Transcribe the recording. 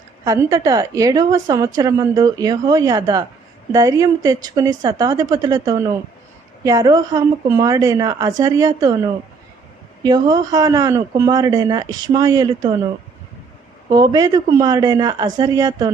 అంతటా 7వ సంవత్సరమందు యెహోయాదా ధైర్యము తెచ్చుకుని శతాధిపతులతోనూ యెరోహాము కుమారుడైన అజర్యాతోనూ యెహోహానాను కుమారుడైన ఇష్మాయేలుతోనూ ఓబేదు కుమారుడైన అజర్యాతోనూ.